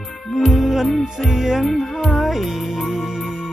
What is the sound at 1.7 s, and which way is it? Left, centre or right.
Music, centre.